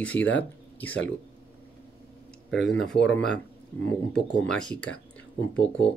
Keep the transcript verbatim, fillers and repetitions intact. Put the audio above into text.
Felicidad y salud, pero de una forma un poco mágica, un poco.